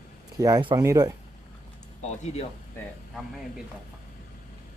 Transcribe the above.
ขยายฝั่งนี้ด้วย ต่อที่เดียว แต่ทำให้มันเป็นสองฝั่ง